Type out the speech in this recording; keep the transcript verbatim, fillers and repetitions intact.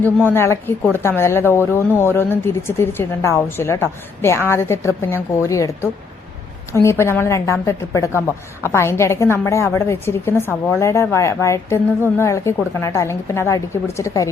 ചുമ്മാ ഒന്ന് ഇളക്കി കൊടുത്താൽ മതി, അല്ലാതെ ഓരോന്നും ഓരോന്നും തിരിച്ച് തിരിച്ചിടേണ്ട ആവശ്യമില്ല കേട്ടോ. ദേ ആദ്യത്തെ ട്രിപ്പ് ഞാൻ കോരിയെടുത്തു. ഇനിയിപ്പോൾ നമ്മൾ രണ്ടാമത്തെ ട്രിപ്പ് എടുക്കാൻ പോകും. അപ്പോൾ അതിന്റെ ഇടയ്ക്ക് നമ്മുടെ അവിടെ വെച്ചിരിക്കുന്ന സവോളയുടെ വഴറ്റുന്നതൊന്നും ഇളക്കി കൊടുക്കണം കേട്ടോ, അല്ലെങ്കിൽ പിന്നെ അത് അടുക്കി പിടിച്ചിട്ട് കരി.